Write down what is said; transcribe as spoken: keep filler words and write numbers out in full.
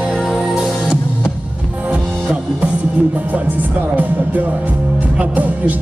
Капли по стеклу, как пальцы старого тапера. А помнишь,